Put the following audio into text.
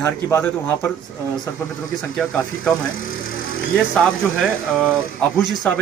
बिहार की बात है तो वहाँ पर सर्पमित्रों की संख्या काफ़ी कम है। ये सांप जो है आभूषित सांप।